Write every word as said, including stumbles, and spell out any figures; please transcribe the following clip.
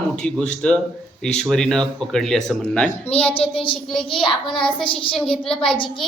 मोठी गोष्ट ईश्वरीनं पकडली असं म्हणणं आहे. मी याच्यातून शिकले की आपण असं शिक्षण घेतलं पाहिजे की.